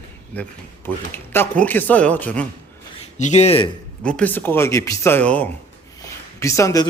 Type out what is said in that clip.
네, 보여드릴게요. 딱 그렇게 써요. 저는. 이게 루페스 거가 이게 비싸요. 비싼데도.